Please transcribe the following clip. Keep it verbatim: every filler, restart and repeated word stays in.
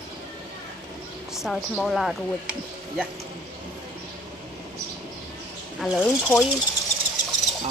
សោយថ្មឡារួច យ៉ា អាលើងភុយ។